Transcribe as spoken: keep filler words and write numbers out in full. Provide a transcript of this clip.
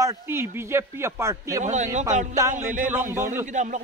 Party B J P party pangtang rong bong.